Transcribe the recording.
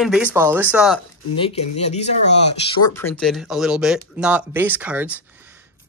In baseball, this Nakin, yeah, these are short printed a little bit, not base cards.